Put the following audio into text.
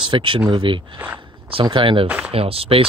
Fiction movie, some kind of, you know, space.